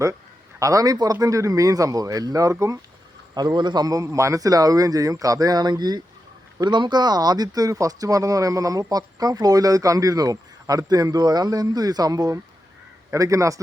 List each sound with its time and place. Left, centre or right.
0.6 s speech: right
3.3 s speech: right
6.7 s speech: right